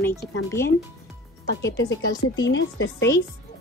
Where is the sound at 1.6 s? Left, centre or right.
Left.